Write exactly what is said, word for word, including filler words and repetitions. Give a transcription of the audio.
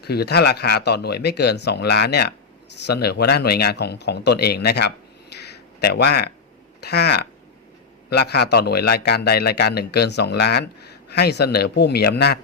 คือถ้าราคาต่อหน่วยไม่เกิน สอง ล้านเนี่ยเสนอหัวหน้าหน่วยงานของของตนเองนะครับ แต่ว่า ถ้า ราคาต่อหน่วยรายการใดรายการหนึ่งเกิน สอง ล้าน ให้เสนอผู้มีอำนาจ